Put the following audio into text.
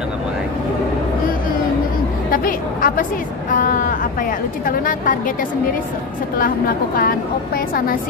Nggak mau lagi. Tapi apa sih apa ya, Lucinta Luna targetnya sendiri setelah melakukan OP sana.